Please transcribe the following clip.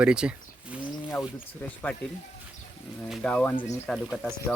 परिचय. मी अवधूत सुरेश पाटील, गाव अंजनी, तालुका तासगाव.